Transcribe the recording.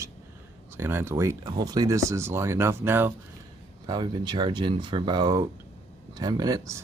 So you don't have to wait. Hopefully this is long enough now. Probably been charging for about 10 minutes.